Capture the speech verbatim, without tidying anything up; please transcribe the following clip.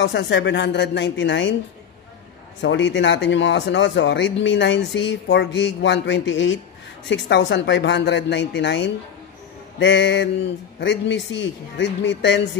thousand seven hundred ninety-nine. So ulitin natin yung mga kasunod. So Redmi nine C four gig one twenty-eight, six thousand five hundred ninety-nine. Then Redmi C, Redmi ten C.